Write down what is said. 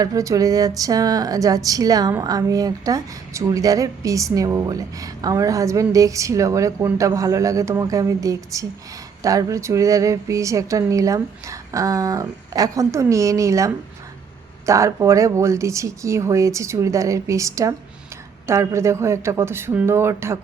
তারপরে চলে যাচ্ছিলাম আমি একটা চুড়িদারের পিস নেব বলে। আমার হাজব্যান্ড দেখছিল, বলে কোনটা ভালো লাগে তোমাকে আমি দেখছি। তারপরে চুড়িদারের পিস একটা নিলাম, এখন তো নিয়ে নিলাম, তারপরে বলতেছি কি হয়েছে চুড়িদারের পিসটা। তারপরে দেখো একটা কত সুন্দর ঠাকুর।